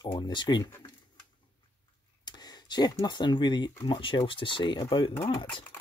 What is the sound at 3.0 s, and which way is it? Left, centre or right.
Speech, left.